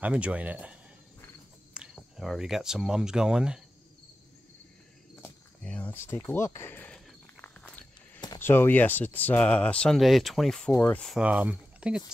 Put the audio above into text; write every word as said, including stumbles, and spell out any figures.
I'm enjoying it. I already got some mums going. Yeah, let's take a look. So yes, it's uh, Sunday twenty-fourth. Um, I think it's